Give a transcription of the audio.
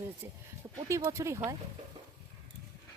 হয়েছে। তো প্রতি বছরই হয়।